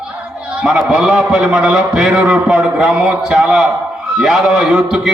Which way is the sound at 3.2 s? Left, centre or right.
Centre.